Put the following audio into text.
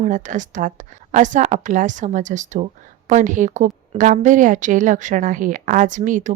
म्हणत असतात असा आपला समज असतो, पण हे खूप गांभीर्याचे लक्षण आहे. आज मी.